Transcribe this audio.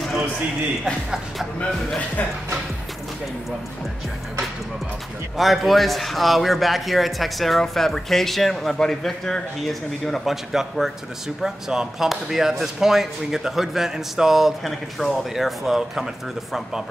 OCD. Remember that. Let me get you rubber for that jack. I ripped the rubber out here. All right, boys, we are back here at Texaero Fabrication with my buddy Victor. He is going to be doing a bunch of duct work to the Supra. So I'm pumped to be at this point. We can get the hood vent installed, kind of control all the airflow coming through the front bumper.